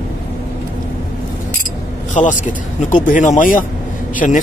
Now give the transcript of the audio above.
خلاص كده نكب هنا مية عشان.